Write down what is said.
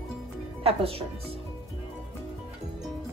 Pepper shrimps.